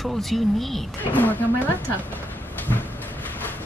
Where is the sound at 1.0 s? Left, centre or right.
Left.